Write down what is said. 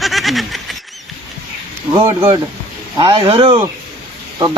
Good good, আয় ধরু। তোর।